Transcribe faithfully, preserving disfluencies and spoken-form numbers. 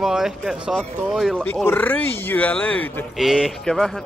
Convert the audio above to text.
Ehkä saattoi olla. Pikku ryijyä löytyi. Ehkä vähän.